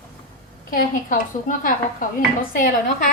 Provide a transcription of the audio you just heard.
แค่ให้เขาสุกเนาะค่ะเพราะเขาอยู่ในเขาแซ่แล้วเนาะค่ะ